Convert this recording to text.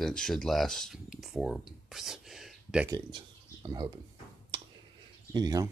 It should last for decades, I'm hoping. Anyhow.